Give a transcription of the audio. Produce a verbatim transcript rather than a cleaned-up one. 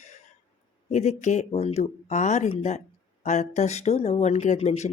ಇದಕ್ಕೆ ಒಂದು ಆರಿಂದ ಹತ್ತಷ್ಟು ನಾವು ಒಣಗಿರೋದು ಮೆಣಸಿನ್ಕಾಯಿ.